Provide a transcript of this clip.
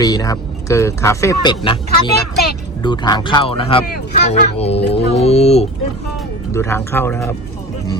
นะครับคือคาเฟ่เป็ดนะ คาเฟ่ นี่นะ เป็ด ดูทางเข้านะครับ โอ้โห ดูทางเข้านะครับ